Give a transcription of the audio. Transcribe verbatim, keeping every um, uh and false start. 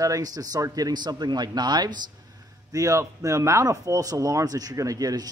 Settings to start getting something like knives, the, uh, the amount of false alarms that you're gonna get is